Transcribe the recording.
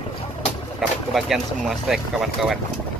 Dapat kebagian semua strike kawan-kawan.